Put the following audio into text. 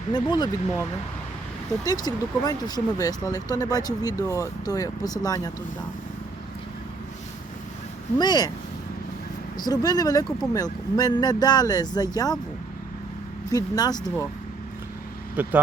Не було відмови, то тих всіх документів, що ми вислали, хто не бачив відео, то є посилання туди. Ми зробили велику помилку. Ми не дали заяву від нас двох.